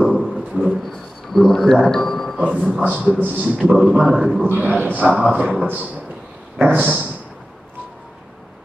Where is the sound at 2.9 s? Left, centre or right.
Right.